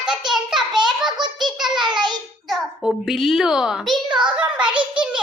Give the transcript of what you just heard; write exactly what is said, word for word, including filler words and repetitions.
ಅಂತ paper ಗೊತ್ತಿತ್ತಲ್ಲ light. ಓ, bill. Bill ಹೋಗಂ ಬರೀತೀನಿ.